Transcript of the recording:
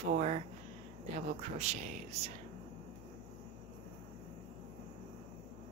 4 double crochets.